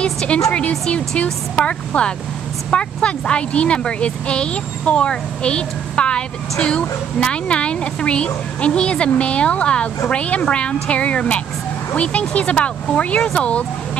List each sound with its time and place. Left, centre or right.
0.0 s speech: left